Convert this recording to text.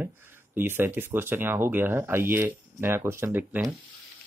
तो ये 37 क्वेश्चन यहाँ हो गया है। आइए नया क्वेश्चन देखते हैं।